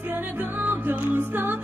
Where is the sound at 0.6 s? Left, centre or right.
Right.